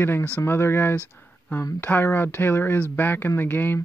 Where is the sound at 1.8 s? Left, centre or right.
Left.